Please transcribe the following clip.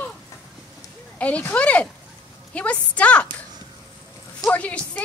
And he couldn't. He was stuck. For you see,